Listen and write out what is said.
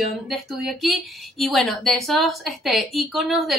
De estudio aquí y bueno, de esos íconos de